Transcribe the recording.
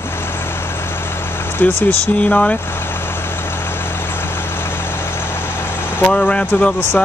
Still see the sheen on it. All around to the other side.